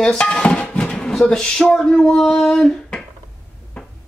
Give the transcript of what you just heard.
So the shortened one.